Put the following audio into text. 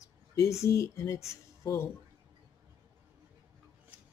It's busy and it's full.